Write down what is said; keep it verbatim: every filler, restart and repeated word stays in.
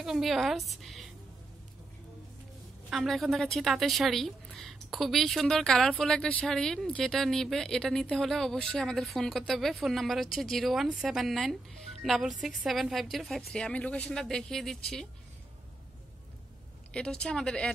Viewers, আমরা এখন দেখাচ্ছি তাঁতের শাড়ি। খুবই সুন্দর কালারফুল একটা শাড়ি। যেটা নিবে, এটা নিতে হলে অবশ্যই আমাদের ফোন করতে হবে। ফোন নাম্বার হচ্ছে zero one seven nine double six seven five zero five three. আমি লোকেশনটা দেখিয়ে দিচ্ছি। এটা হচ্ছে আমাদের।